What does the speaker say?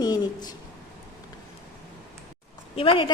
নিয়ে নিচ্ছি। এবার এটা।